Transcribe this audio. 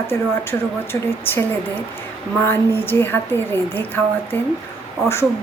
17-18 বছরের ছেলেদের মা নিজে হাতে রেঁধে খাওয়াতেন। অসুখ।